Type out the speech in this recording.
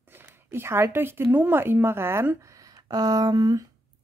Ich halte euch die Nummer immer rein.